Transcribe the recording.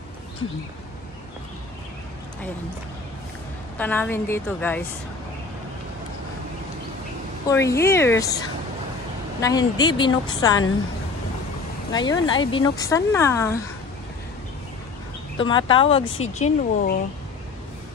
Ayan. Tanawin dito, guys. For years na hindi binuksan. Ngayon ay binuksan na. Tumatawag si Jinwoo.